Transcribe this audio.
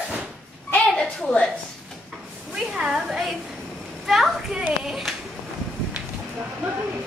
And a toilet. We have a balcony.